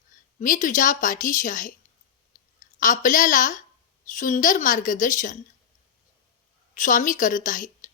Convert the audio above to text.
मी तुझ्या पाठीशी आहे. आपल्याला सुंदर मार्गदर्शन स्वामी करत आहेत.